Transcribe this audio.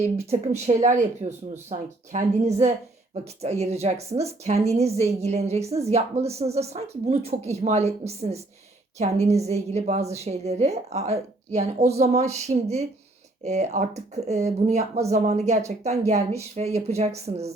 Bir takım şeyler yapıyorsunuz sanki. Kendinize vakit ayıracaksınız. Kendinizle ilgileneceksiniz. Yapmalısınız da sanki bunu çok ihmal etmişsiniz. Kendinizle ilgili bazı şeyleri. Yani o zaman şimdi artık bunu yapma zamanı gerçekten gelmiş ve yapacaksınız.